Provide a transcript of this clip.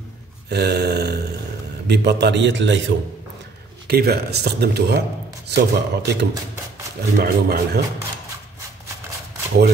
ببطارية الليثيوم. كيف استخدمتها؟ سوف أعطيكم المعلومة عنها. أولا.